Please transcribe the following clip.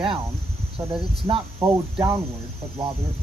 Down so that it's not bowed downward, but rather